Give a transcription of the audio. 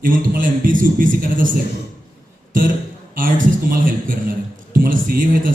Even तुम्हाला MPSC, UPSC करायचं असेल तर आर्ट्सच तुम्हाला हेल्प करणार आहे. तुम्हाला CA व्हायचं.